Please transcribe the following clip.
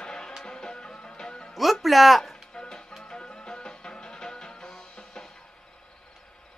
Hop là!